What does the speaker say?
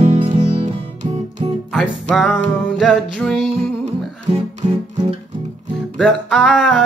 I found a dream that I